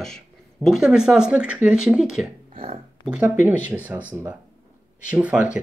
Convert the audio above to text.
Bu kitap esasında küçükler için değil ki. Bu kitap benim için esasında. Şimdi fark ettim.